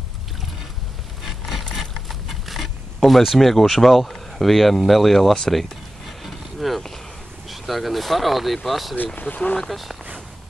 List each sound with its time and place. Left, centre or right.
1.2 s rub: centre
1.8 s a sound: centre
3.0 s speech: centre
5.5 s a sound: centre
7.4 s speech: centre
8.9 s speech: left
9.6 s speech: centre